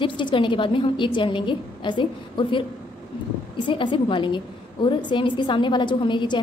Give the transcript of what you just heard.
Slip stitch करने के बाद में हम एक चैन लेंगे ऐसे और फिर इसे ऐसे घुमा लेंगे और सेम इसके सामने वाला जो हमें ये चैन।